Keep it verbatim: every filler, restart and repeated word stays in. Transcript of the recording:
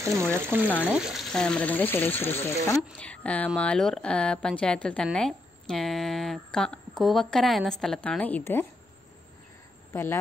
മുഴക്കുന്നാണ് മൃദംഗശൈലേശ്വരി ക്ഷേത്രം. മാലൂർ പഞ്ചായത്തിൽ തന്നെ കൂവക്കര എന്ന സ്ഥലത്താണ് ഇത്. അപ്പോൾ എല്ലാ